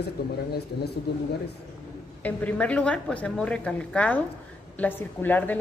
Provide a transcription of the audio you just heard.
Se tomarán esto en estos dos lugares? En primer lugar, pues hemos recalcado la circular de